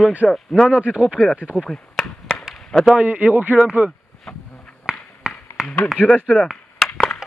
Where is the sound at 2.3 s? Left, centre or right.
Left.